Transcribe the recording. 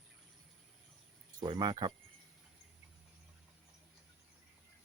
สวยมากครับ